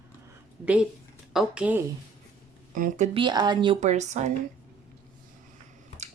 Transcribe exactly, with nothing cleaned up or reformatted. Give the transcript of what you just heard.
Date. Okay. Mm, Could be a new person.